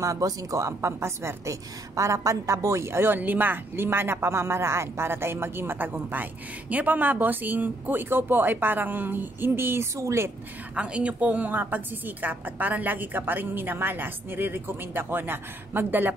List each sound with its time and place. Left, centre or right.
0.0 s a woman's voice: right
10.7 s a woman's voice: centre